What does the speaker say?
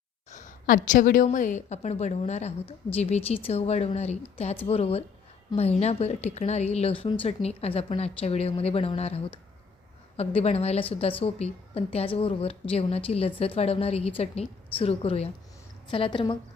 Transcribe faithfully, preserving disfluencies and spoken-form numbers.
आजच्या व्हिडिओमध्ये आपण बनवणार आहोत जिभेची चव वाढवणारी, त्याचबरोबर महिनाभर टिकणारी लसूण चटणी आज आपण आजच्या व्हिडिओमध्ये बनवणार आहोत. अगदी बनवायलासुद्धा सोपी, पण त्याचबरोबर जेवणाची लज्जत वाढवणारी ही चटणी सुरू करूया. चला तर मग.